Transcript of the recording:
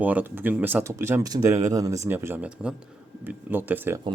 Bu arada bugün mesela toplayacağım bütün denemelerin analizini yapacağım yatmadan. Bir not defteri yapmam.